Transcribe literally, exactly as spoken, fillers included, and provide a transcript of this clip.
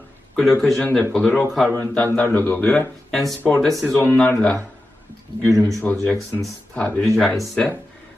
Glikojen depoları o karbonhidratlarla doluyor. Yani sporda siz onlarla yürümüş olacaksınız tabiri caizse.